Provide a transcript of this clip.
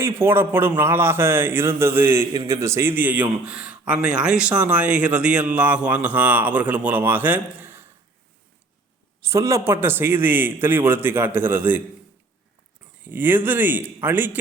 போடப்படும் நாளாக இருந்தது என்கின்ற செய்தியையும் அன்னை ஆயிஷா நாயகி ரதியல்லாஹு அன்ஹா அவர்கள் மூலமாக சொல்லப்பட்ட செய்தி தெளிவுபடுத்தி காட்டுகிறது. எதிரி அழிக்க.